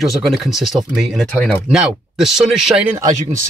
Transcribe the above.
Videos are going to consist of me and Natalia now. Now, the sun is shining, as you can see.